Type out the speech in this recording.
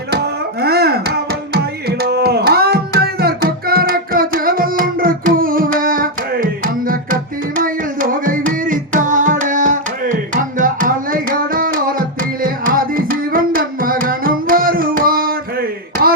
ஆ. அவள் மயிலோ. ஆந்தைதர் கொக்கரக்க சேவல் ஒன்று கூவ, அந்த கத்தி மயில் தோகை விரித்தாட, அந்த அலைகடலோரத்திலே ஆதிசிவன் தன் மகனும் வருவான்.